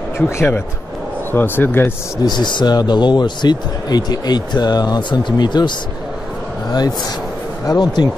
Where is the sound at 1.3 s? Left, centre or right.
Left.